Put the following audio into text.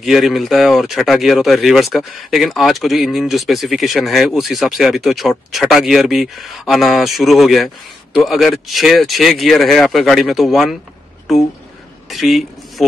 Gear ही मिलता है और छठा गियर होता है रिवर्स का। लेकिन आज का जो इंजन जो स्पेसिफिकेशन है उस हिसाब से अभी तो छठा गियर भी आना शुरू हो गया है। तो अगर छः गियर है आपका गाड़ी में तो 1 2 3 4।